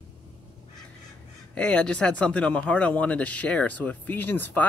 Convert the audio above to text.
Hey, I just had something on my heart I wanted to share. So Ephesians 5.